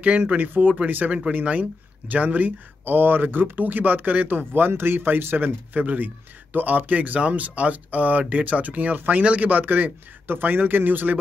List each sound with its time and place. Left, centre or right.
0.0 s speech: right